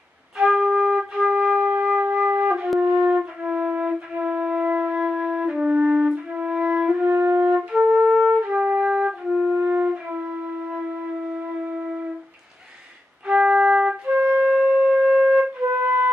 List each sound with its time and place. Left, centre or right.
0.4 s flute: centre
2.2 s music: right
2.8 s flute: right
7.1 s wind instrument: right
7.9 s music: centre
8.5 s flute: right
13.3 s flute: centre
15.8 s music: right